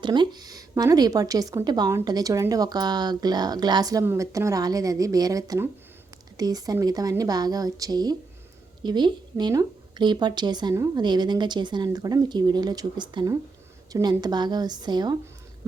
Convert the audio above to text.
మాత్రమే మనం రీపాట్ చేసుకుంటే బాగుంటుంది. చూడండి, ఒక గ్లాసులో విత్తనం రాలేదు, అది బీర విత్తనం తీస్తాను, మిగతావన్నీ బాగా వచ్చాయి. ఇవి నేను రీపాట్ చేశాను. అది ఏ విధంగా చేశాను అనేది కూడా మీకు ఈ వీడియోలో చూపిస్తాను. చూడండి ఎంత బాగా వస్తాయో.